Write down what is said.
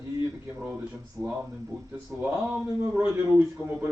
Таким родичам славним, будьте славними в роді руському.